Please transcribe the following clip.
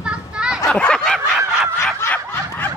Patay.